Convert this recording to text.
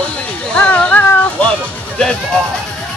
Uh-oh, uh-oh. Love it. Dead ball.